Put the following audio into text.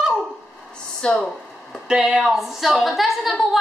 So Down. So contestant number